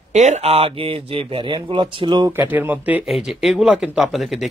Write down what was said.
এর আগে যে ভ্যারিয়েন্টগুলো ছিল ক্যাটের মধ্যে, এই যে এগুলা কিন্তু আপনাদেরকে।